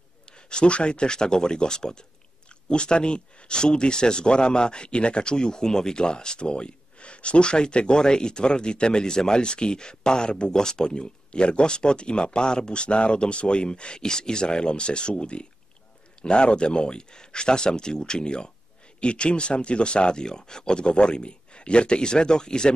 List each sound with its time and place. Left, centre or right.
0.5 s speech: left